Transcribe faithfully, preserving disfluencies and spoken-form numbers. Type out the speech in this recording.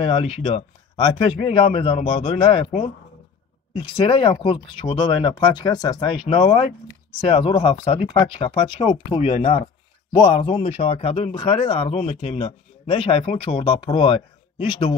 Алишида. Ай пеш биен, гап мезанам, бародари. На iPhone X R ям корпус чордаҳ, ина пачка, состояниш навай, се ҳазору ҳафтсади пачка, пачка оптовый, нарх бо арзон мешавад. Кадом бихаред, арзон мекунем. Ина наиш iPhone чордаҳ Pro ай иш.